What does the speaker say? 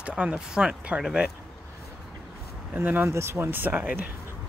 On the front part of it, and then on this one side.